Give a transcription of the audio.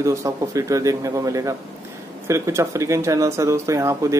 दोस्तों आपको free to air देखने को मिलेगा। फिर कुछ अफ्रीकन चैनल्स है दोस्तों, यहाँ आपको।